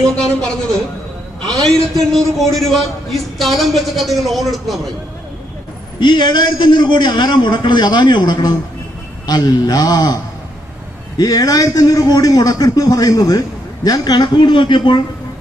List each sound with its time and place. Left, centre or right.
1.4 s a man's voice: centre
5.9 s a man's voice: left
11.1 s a man's voice: left